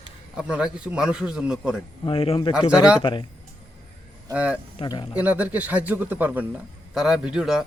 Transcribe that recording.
আপনারা কিছু মানুষের জন্য করেন। হ্যাঁ, এরকম ব্যক্তি যারা পারে টাকা এনাদেরকে সাহায্য করতে পারবেন না, তারা ভিডিওটা।